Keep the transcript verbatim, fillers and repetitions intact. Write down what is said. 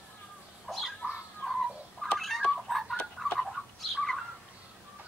(no speech)